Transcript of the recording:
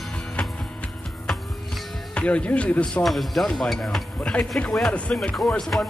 You know, usually this song is done by now, but I think we ought to sing the chorus one